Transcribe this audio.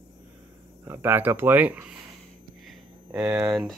Backup light. And